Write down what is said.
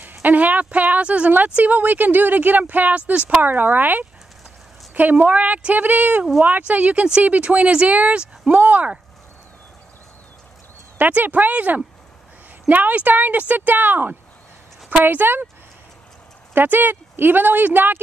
And half passes, and let's see what we can do to get him past this part, all right? Okay, more activity. Watch that you can see between his ears. More. That's it, praise him. Now he's starting to sit down. Praise him. That's it. Even though he's not